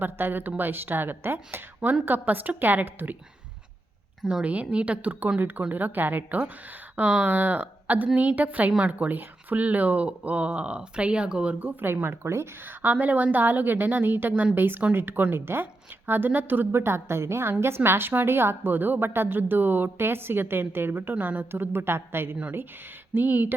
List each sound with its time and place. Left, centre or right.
0.0 s a woman's voice: right
1.8 s a woman's voice: right
4.4 s speech: right
5.4 s a woman's voice: right; by 11.5 s centre
11.6 s a woman's voice: right
12.6 s a woman's voice: right
16.8 s a woman's voice: right